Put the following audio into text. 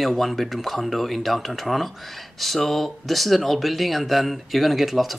A one bedroom condo in downtown Toronto. So this is an old building, and then you're going to get lots of